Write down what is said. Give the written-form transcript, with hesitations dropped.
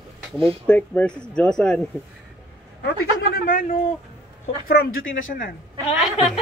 MoveTech versus Josan. Oh, tignan mo naman, no. From duty na siya nan.